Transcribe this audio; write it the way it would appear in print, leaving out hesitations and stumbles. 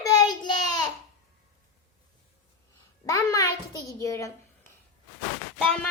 Böyle. Ben markete gidiyorum. Ben